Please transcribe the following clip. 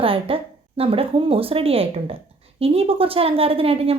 ആയിട്ട് നമ്മുടെ ഹുമ്മൂസ് റെഡി ആയിട്ടുണ്ട്. ഇനിയിപ്പോൾ കുറച്ച് അലങ്കാരത്തിനായിട്ട് ഞാൻ